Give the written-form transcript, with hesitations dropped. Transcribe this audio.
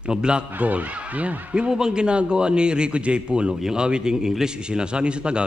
O, Black Gold. Yeah. Yung mo bang ginagawa ni Rico J. Puno, yung awiting English isinasalin sa Tagalog?